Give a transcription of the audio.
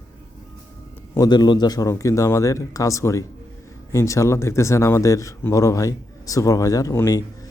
ওদের লজ্জা সরম, কিন্তু আমাদের কাজ করি ইনশাল্লাহ। দেখতেছেন আমাদের বড় ভাই সুপারভাইজার, উনি।